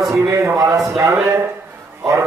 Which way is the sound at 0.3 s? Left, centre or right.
Right.